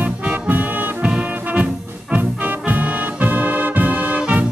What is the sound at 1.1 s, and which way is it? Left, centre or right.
Music, right.